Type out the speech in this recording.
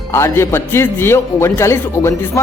RJ 25 GA 3929માં.